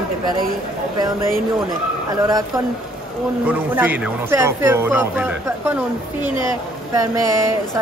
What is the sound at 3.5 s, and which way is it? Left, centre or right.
Speech, centre.